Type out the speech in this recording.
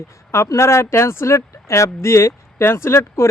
আপনারা translate app দিয়ে translate করে।